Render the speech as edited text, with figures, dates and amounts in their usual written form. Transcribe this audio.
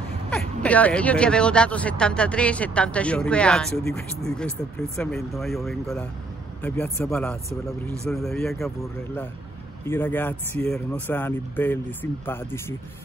Io ti avevo dato 73, 75 anni. Io ringrazio di questo apprezzamento, ma io vengo da Piazza Palazzo, per la precisione da Via Cavour, e là i ragazzi erano sani, belli, simpatici.